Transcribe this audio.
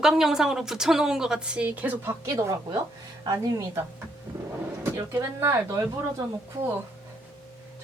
조각 영상으로 붙여놓은 것 같이 계속 바뀌더라고요. 아닙니다. 이렇게 맨날 널브러져 놓고.